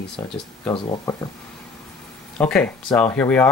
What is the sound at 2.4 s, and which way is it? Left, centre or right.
Speech, centre.